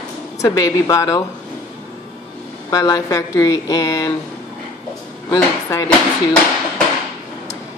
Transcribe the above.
It's a baby bottle by Lifefactory, and I'm really excited to